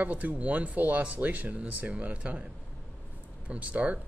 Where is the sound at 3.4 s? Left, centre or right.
Right.